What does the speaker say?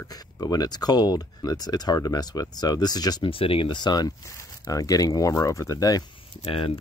But when it's cold, it's hard to mess with. So this has just been sitting in the sun, getting warmer over the day, and